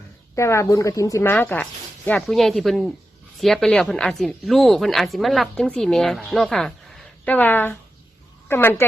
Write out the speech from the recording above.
แต่ว่าบุญกฐินสิมากะญาติผู้ใหญ่ที่เพิ่นเสียไปแล้วเพิ่นอาจสิรู้เพิ่นอาจสิมารับจังซี่แหม่เนาะค่ะ แต่ว่า ก็มั่นใจ